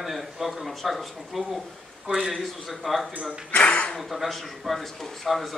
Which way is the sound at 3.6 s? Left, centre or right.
Left.